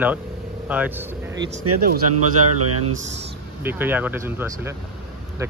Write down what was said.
Out. It's near the Uzan Bazar Loyans Bakery, আগতে যোনটো আছিলে। The